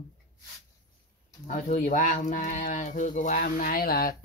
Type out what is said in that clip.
Thôi thưa gì ba, hôm nay thưa cô ba, hôm nay là.